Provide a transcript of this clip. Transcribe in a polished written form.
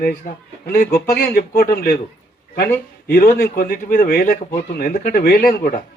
వేసిన అంటే నేను గొప్పగా ఏం చెప్పుకోవటం లేదు. కానీ ఈరోజు నేను కొన్నింటి మీద వేయలేకపోతున్నాను, ఎందుకంటే వేయలేను కూడా.